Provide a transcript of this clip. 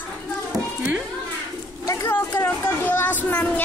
Hm? Takového krokodýla jsme měli.